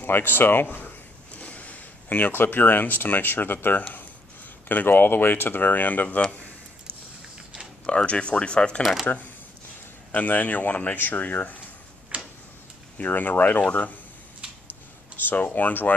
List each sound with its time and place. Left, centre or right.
0.0 s speech: left
1.3 s speech: left
7.8 s speech: left
9.0 s speech: left
12.1 s tick-tock: right
12.9 s speech: left
15.2 s speech: left